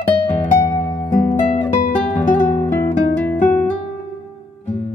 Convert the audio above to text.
(no speech)